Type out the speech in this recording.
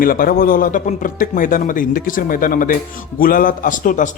पराभव झाला होता, पण प्रत्येक मैदानामध्ये, हिंदकेसरी मैदानामध्ये गुलालात असतोच असतो.